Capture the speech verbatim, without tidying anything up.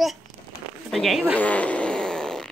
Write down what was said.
Tao giấy quá.